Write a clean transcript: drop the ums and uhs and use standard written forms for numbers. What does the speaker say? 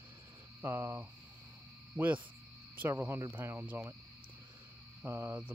with several hundred pounds on it. The